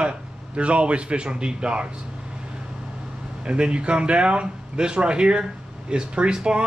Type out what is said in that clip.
There's always fish on deep docks. And then you come down, this right here is Prespawn.